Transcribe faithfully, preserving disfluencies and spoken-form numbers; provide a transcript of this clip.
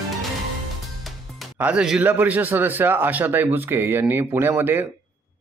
आज जिल्हा परिषद सदस्य आशाताई बुचके यांनी पुण्यामध्ये.